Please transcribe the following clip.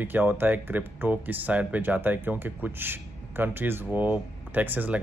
क्या होता है, क्रिप्टो की साइड पे जाता है, क्योंकि कुछ कंट्रीज़ वो टैक्सेस।